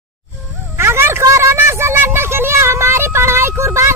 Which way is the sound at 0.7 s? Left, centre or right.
Right.